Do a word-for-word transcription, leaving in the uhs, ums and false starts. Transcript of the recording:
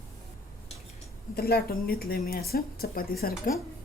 आता लाटून घेतलं आहे मी असं चपातीसारखं.